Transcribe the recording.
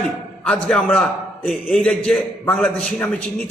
আজকে আমরা এই রাজ্যে বাংলাদেশি নামে চিহ্নিত।